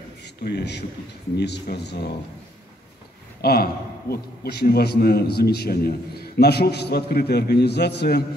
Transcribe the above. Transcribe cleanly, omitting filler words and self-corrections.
Что я еще тут не сказал? Вот очень важное замечание. Наше общество – открытая организация.